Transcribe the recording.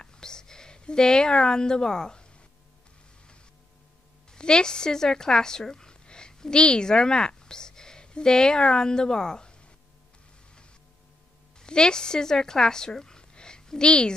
They are on the wall. This is our classroom. These are maps. They are on the wall. This is our classroom. These